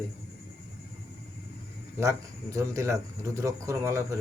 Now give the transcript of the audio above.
লাগ জ্বলতে লাগ রুদ্রাক্ষর মালা পরে।